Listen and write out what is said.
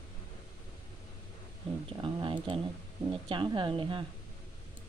Mình chọn lại cho nó trắng hơn đi ha.